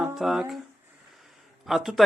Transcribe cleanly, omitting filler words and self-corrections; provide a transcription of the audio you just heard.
Tak. A tutaj